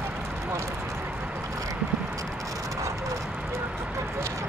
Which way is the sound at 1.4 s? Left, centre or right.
Right.